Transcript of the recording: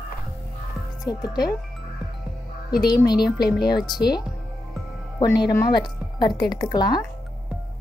சேர்த்துட்டு இதையும் மீடியம் ஃப்ளேம்லேயே வச்சு பொன்னிறமாக வறுத்து எடுத்துக்கலாம்.